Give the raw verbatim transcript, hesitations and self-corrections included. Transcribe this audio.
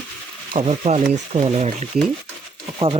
కొబ్బరి పాలు వేసుకోవాలి వాటికి. కొబ్బరి.